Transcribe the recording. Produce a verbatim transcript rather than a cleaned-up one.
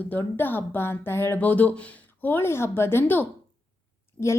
ದೊಡ್ಡ ಹಬ್ಬ ಅಂತ ಹೇಳ್ಬೋದು. ಹೋಳಿ ಹಬ್ಬದಂದು.